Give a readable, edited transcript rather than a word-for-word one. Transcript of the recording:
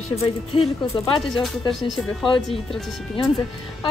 Się wejdzie tylko zobaczyć, a ostatecznie się wychodzi i traci się pieniądze.